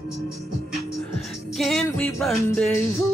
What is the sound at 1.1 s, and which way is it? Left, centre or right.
Music, centre.